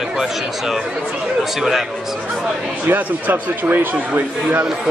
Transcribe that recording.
Question, so we'll see what happens. You had some tough situations with you having to